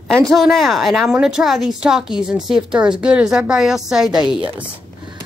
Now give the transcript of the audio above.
Until now, and I'm going to try these Takis and see if they're as good as everybody else say they is.